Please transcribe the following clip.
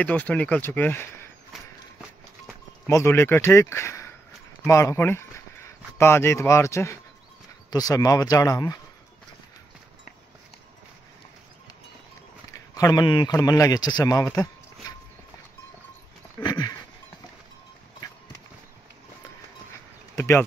दोस्तों निकल चुके हैं मलदुली के ठीक माणो कोनी। तो आज इतवार च, तो समावत जाना हम। खड़मन खड़मन लगे च समावत। तो ब्याल।